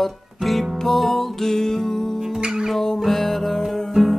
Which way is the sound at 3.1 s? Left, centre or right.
Centre.